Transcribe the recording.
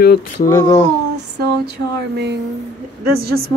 Cute little. Oh, so charming. There's just